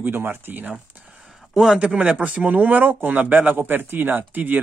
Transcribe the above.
Guido Martina. Un'anteprima del prossimo numero con una bella copertina TD.